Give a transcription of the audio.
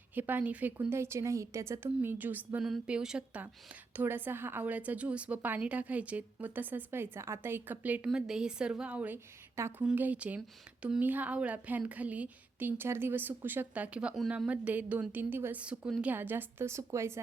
हे पाणी फेकून द्यायचे नाही, त्याचा तुम्ही ज्यूस बनवून पिऊ शकता. थोडासा हा आवळ्याचा ज्यूस व पाणी टाकायचे व तसाच प्यायचा. आता एका प्लेटमध्ये हे सर्व आवळे टाकून घ्यायचे. तुम्ही हा आवळा फॅनखाली 3-4 दिवस सुकू शकता किंवा उन्हामध्ये 2-3 दिवस सुकून घ्या, जास्त सुकवायचा.